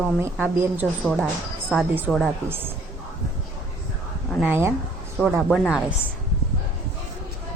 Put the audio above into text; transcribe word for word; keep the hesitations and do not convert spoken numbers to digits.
અમે આ બેન જો સોડા, સાદી સોડા પીસ અને અહીંયા સોડા બનાવે છે.